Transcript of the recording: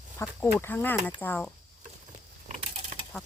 ผักกูดตังนั้นนะเจ้า ผัก